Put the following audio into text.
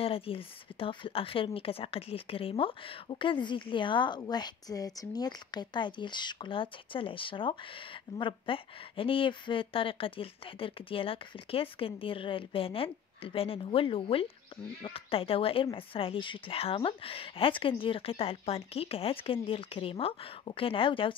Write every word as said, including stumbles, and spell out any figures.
ديال الزبدة في الأخير ملي كتعقد لي الكريمة، وكنزيد ليها واحد ثمانية القطع ديال الشوكولات حتى العشرة مربع. هنايا في الطريقة ديال التحضير ديالها في الكاس كندير البنان، البنان هو الأول مقطع دوائر معصر عليه شوية الحامض، عاد كندير قطع البانكيك، عاد كندير الكريمة، وكنعاود عاوتاني.